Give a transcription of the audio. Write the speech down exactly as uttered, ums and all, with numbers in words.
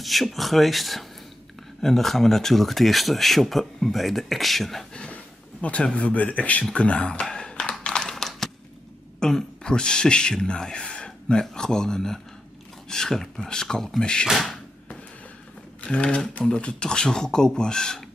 Shoppen geweest. En dan gaan we natuurlijk het eerste shoppen bij de Action. Wat hebben we bij de Action kunnen halen? Een precision knife. Nou ja, gewoon een uh, scherpe scalpmesje. En omdat het toch zo goedkoop was,